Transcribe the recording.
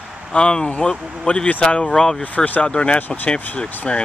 What have you thought overall of your first outdoor national championship experience?